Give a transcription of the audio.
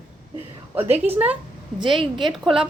ও দেখিস না, যেই গেট খোলা।